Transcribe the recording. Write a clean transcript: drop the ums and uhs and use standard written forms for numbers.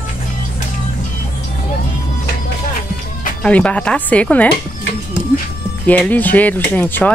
Ali embaixo tá seco, né? Uhum. E é ligeiro, gente, ó.